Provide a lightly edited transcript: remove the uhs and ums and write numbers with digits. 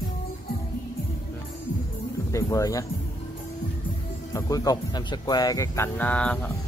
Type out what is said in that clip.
Rất tuyệt vời nhé. Và cuối cùng em sẽ que cái cạnh.